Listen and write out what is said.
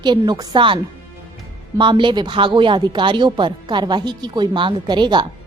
के नुकसान मामले विभागों या अधिकारियों पर कार्रवाई की कोई मांग करेगा।